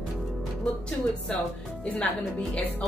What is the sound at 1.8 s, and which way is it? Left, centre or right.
Speech, left.